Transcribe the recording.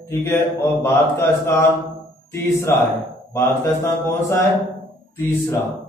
ठीक है, और बाद का स्थान तीसरा है। बाद का स्थान कौन सा है? तीसरा।